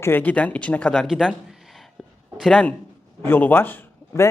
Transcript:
Köye giden, içine kadar giden tren yolu var ve